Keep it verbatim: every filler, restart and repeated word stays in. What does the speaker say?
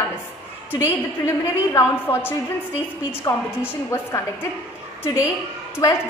Today, the preliminary round for Children's Day speech competition was conducted. Today, twelfth.